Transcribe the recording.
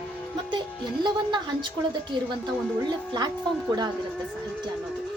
ಮತ್ತು ಎಲ್ಲವನ್ನ ಹಂಚ್ಕೊಳ್ಳೋದಕ್ಕೆ ಇರುವಂಥ ಒಂದು ಒಳ್ಳೆ ಪ್ಲ್ಯಾಟ್ಫಾರ್ಮ್ ಕೂಡ ಆಗಿರುತ್ತೆ ಸಾಹಿತ್ಯ ಅನ್ನೋದು.